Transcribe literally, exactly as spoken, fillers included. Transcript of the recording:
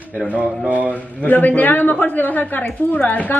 Pero no, no, no Lo venderán a lo mejor si te vas al Carrefour o al